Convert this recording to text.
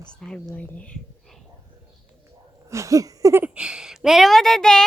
Arkadaşlar böyle. Merhaba dede.